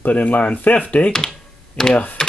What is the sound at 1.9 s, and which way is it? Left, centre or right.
Speech, left.